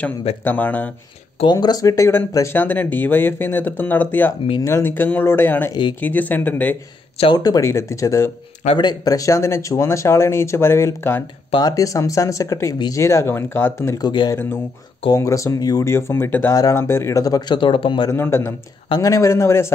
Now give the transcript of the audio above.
വ്യക്തമാണ്. കോൺഗ്രസ് വിട്ടയുടൻ പ്രശാന്തിനെ DYFI നേതൃത്വം നടത്തിയ മിന്നൽ നീക്കങ്ങളിലൂടെയാണ് AKG സെന്ററിന്റെ ചവിട്ടുപടിയിലെത്തിച്ചത്. അവിടെ പ്രശാന്തിനെ ചുവന്ന ഷാളണിയിച്ച് വരവേൽക്കാൻ പാർട്ടി സംസ്ഥാന സെക്രട്ടറി വിജയരാഘവൻ കാത്തു നിൽക്കുകയായിരുന്നു. കോൺഗ്രസും UDFും വിട്ട് ധാരാളം പേർ ഇടതുപക്ഷത്തോടൊപ്പം വരുന്നുണ്ടെന്നും അങ്ങനെ വരുന്നവരെ